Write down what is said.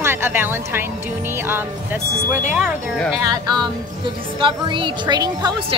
Want a Valentine Doonie. This is where they are. They're at the Discovery Trading Post.